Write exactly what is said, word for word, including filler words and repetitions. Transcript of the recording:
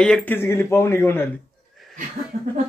एकटीच गेली, पाहुणे घेऊन आली.